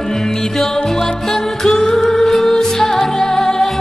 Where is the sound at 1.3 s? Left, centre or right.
Centre.